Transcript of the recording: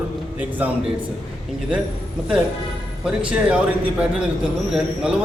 Exam dates ಹಿಂಗಿದೆ. ಮತ್ತು ಪರೀಕ್ಷೆ ಯಾವ ರೀತಿ ಪ್ಯಾಟರ್ನ್ ಇರುತ್ತೆ ಅಂತಂದರೆ 40.